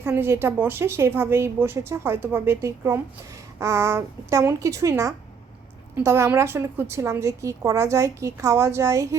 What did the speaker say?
যেখানে যেটা বসে সেইভাবেই বসেছে, হয়তো বা ব্যতিক্রম তেমন কিছুই না। তবে আমরা আসলে খুঁজছিলাম যে কি করা যায়, কি খাওয়া যায়।